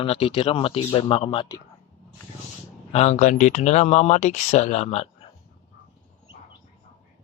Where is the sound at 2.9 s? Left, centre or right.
Left.